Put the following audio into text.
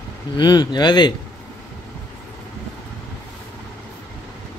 Yawadi.